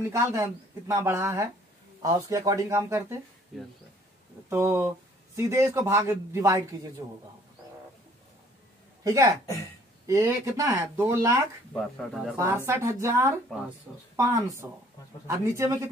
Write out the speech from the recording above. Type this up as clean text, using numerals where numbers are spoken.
निकाल दें, इतना बढ़ा है और उसके अकॉर्डिंग काम करते। तो सीधे इसको भाग डिवाइड कीजिए जो होगा, ठीक है। ये कितना है? 2,62,500। अब नीचे में कितना?